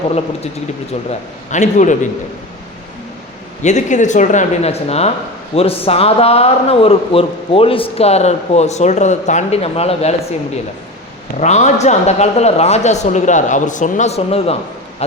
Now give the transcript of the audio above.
பொருளை பிடிச்சி வச்சுக்கிட்டு இப்படி சொல்கிற, அனுப்பிவிடு அப்படின்ட்டு. எதுக்கு இதை சொல்கிறேன் அப்படின்னாச்சுன்னா, ஒரு சாதாரண ஒரு போலீஸ்காரர் சொல்கிறத தாண்டி நம்மளால் வேலை செய்ய முடியலை. ராஜா அந்த காலத்தில் ராஜா சொல்லுகிறார், அவர் சொன்னால் சொன்னது தான்.